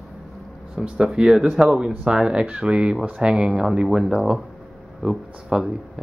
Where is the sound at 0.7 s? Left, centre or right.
Centre.